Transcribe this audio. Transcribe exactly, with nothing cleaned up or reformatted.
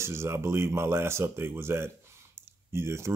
I believe my last update was at either three.